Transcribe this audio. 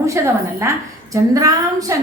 ಅಂಶದವನಲ್ಲ, ಚಂದ್ರಾಂಶ.